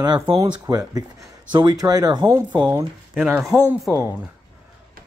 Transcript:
Our phones quit. So we tried our home phone, and our home phone.